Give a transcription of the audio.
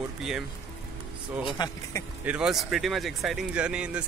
4 p.m. So it was pretty much exciting journey in the